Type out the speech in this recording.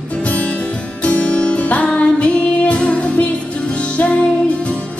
Bei mir bist du schön.